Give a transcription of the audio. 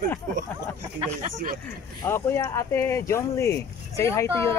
Oh, Kuya, Ate John Lee, say hi to your